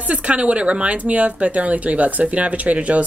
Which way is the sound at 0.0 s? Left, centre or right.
Right.